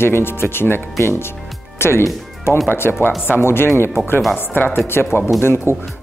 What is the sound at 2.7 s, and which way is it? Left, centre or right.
Speech, left.